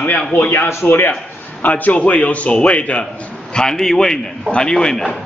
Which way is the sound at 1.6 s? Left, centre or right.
Left.